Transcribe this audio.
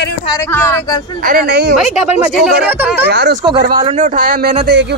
उठा रखी है और गर्लफ्रेंड। अरे नहीं भाई डबल मजे ले रहे हो तुम तो। यार उसको घर वालों ने उठाया, मैंने तो एक ही।